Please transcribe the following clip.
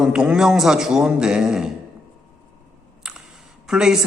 동명사 주어인데 place.